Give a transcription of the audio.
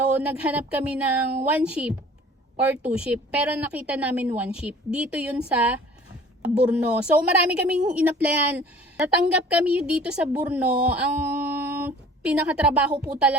So, naghanap kami ng one shift or two shift. Pero nakita namin one shift. Dito yun sa Brno. So, marami kaming in-applyan. Natanggap kami dito sa Brno. Ang pinakatrabaho po talaga.